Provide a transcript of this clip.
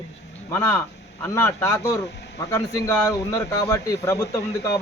మన అన్న ఠాకూర్ మక్కాన్ సింగ్ గారు ఉన్నారు కాబట్టి, ప్రభుత్వం ఉంది కాబట్టి.